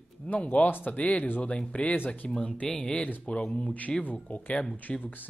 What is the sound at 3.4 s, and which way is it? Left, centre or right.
Speech, left.